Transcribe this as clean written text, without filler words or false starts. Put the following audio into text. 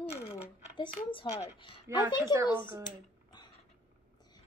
Ooh, this one's hard. I think it Yeah, because they're all was good.